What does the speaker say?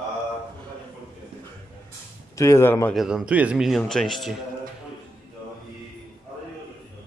Tu jest Armagedon, tu jest milion części.